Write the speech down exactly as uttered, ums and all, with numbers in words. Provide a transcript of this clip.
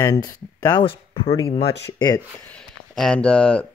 And that was pretty much it. And uh,